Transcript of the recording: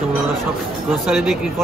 ওনারা সব গ্রোসারি বিক্রি করে।